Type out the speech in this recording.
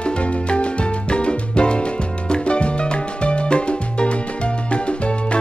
(no speech)